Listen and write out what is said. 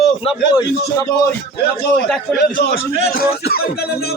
90, 90, 90।